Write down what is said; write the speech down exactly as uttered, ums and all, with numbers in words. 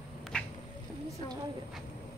Ini sama.